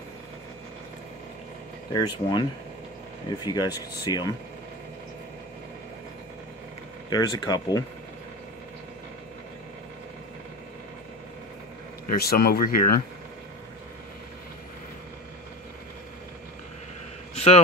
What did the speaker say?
There's one, if you guys can see them. There's a couple. There's some over here. So,